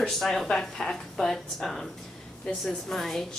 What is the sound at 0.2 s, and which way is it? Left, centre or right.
A woman's voice, centre.